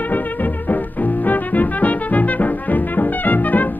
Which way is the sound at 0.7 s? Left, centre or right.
Left.